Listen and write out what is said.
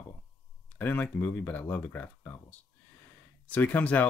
I didn't like the movie, but I love the graphic novels. So he comes out.